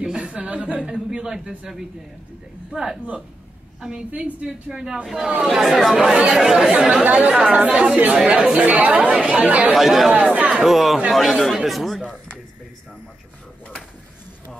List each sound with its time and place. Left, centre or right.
0.0 s a woman's voice: centre
2.7 s a woman's voice: centre
4.1 s a woman's voice: right
7.1 s a woman's voice: right
8.2 s a woman's voice: centre
9.1 s a woman's voice: centre
9.4 s a woman's voice: right
9.8 s speech: centre
10.1 s a woman's voice: right
10.6 s speech: centre
12.0 s a sound: right